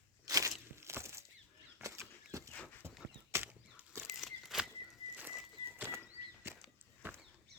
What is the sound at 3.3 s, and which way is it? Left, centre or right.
Horse, right.